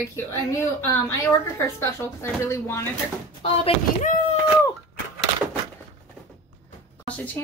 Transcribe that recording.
Cute. I knew, I ordered her special because I really wanted her. Oh, baby, no! She changed.